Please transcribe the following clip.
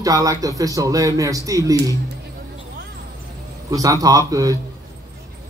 Cov elected official le Mayor Steve Lee, kuv xaav thov kws.